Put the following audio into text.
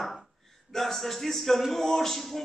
Dar să știți că nu oricum.